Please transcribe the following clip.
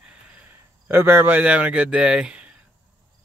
Hope everybody's having a good day.